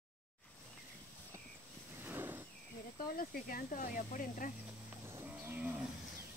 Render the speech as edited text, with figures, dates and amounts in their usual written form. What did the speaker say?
Mire todos los que quedan todavía por entrar.